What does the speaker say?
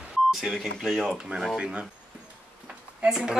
Se vilken pli jag har på mina kvinnor.